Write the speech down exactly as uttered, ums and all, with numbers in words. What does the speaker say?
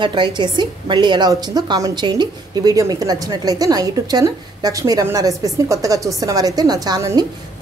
Try చేసి మళ్ళీ ఎలా వచ్చిందో కామెంట్ చేయండి. ఈ వీడియో మీకు నచ్చినట్లయితే నా యూట్యూబ్ ఛానల్ లక్ష్మీ రమణ రెసిపీస్ని కొత్తగా చూస్తున్న వారైతే నా ఛానల్ని